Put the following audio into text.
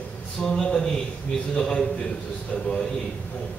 その中に水が入ってるとした場合、